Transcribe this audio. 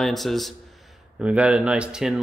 Appliances, and we've added a nice tin.